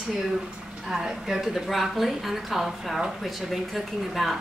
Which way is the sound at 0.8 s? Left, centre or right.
Centre.